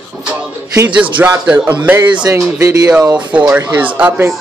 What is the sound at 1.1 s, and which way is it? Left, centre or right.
Speech, centre.